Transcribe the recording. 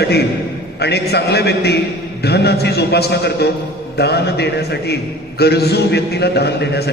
आणि एक चांगला व्यक्ती धनाची जोपासना करतो दान देण्यासाठी, गरजू व्यक्तीला दान देण्यासाठी.